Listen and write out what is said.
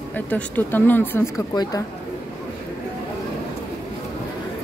Это что-то нонсенс какой-то.